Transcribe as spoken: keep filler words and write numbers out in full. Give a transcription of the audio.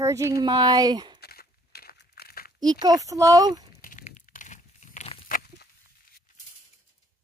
Charging my EcoFlow.